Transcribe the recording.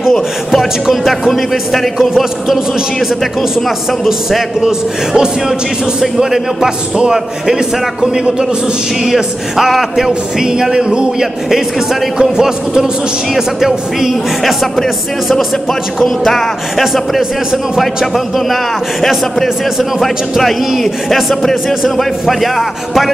Pode contar comigo, estarei convosco todos os dias até a consumação dos séculos. O Senhor disse: o Senhor é meu pastor, Ele estará comigo todos os dias até o fim, aleluia. Eis que estarei convosco todos os dias até o fim. Essa presença você pode contar, essa presença não vai te abandonar, essa presença não vai te trair, essa presença não vai falhar. Para.